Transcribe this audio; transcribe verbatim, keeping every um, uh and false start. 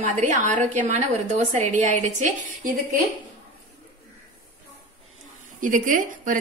மாதிரி ஆரோக்கியமான ஒரு தோசை ரெடி ஆயிடுச்சு. இதுக்கு இதுக்கு ஒரு